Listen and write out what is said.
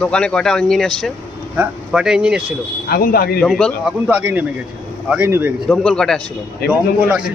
দোকানে কয়টা ইঞ্জিন এসছে? হ্যাঁ, কয়টা ইঞ্জিন এসেছিল? আগুন তো আগে দমকল? আগুন তো আগেই নেমে গেছে, আগেই নেমে গেছে। দমকল কয়টা আসছিল? দমকল আসছিল।